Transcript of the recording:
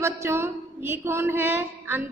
बच्चों, ये कौन है?